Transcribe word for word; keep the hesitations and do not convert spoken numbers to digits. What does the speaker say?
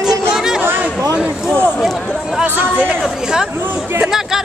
Ասեք ձենը կտրի, հա։ Բնակարան։